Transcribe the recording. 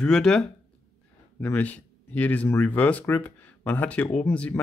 Würde, nämlich hier diesem Reverse Grip. Man hat hier oben, sieht man